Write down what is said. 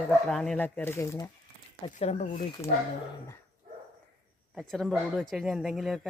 പ്രാണികളൊക്കെ കയറി കഴിഞ്ഞാൽ പച്ചിറമ്പ് കൂട് വയ്ക്കുന്നുണ്ട്. പച്ചിറമ്പ് കൂട് വെച്ച് കഴിഞ്ഞാൽ എന്തെങ്കിലുമൊക്കെ.